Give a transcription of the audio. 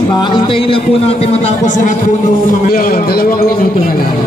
Hintayin lang po natin matapos lahat po ng mga yun, 2 minuto na lang.